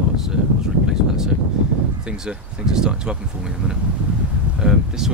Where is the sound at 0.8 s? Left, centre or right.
Centre.